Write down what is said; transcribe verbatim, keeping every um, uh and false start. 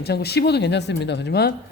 괜찮고 십오도 괜찮습니다. 하지만.